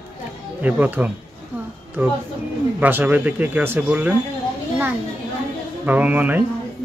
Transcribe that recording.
এই প্রথম? হ্যাঁ। তো বাসা বাড়িতে কে কে আছে বললেন? নানি। বাবা মা নাই?